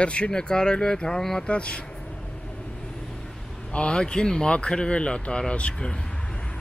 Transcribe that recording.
Վերջի նկարելու հետ համեմատած ահագին մաքրվել է տարածքը։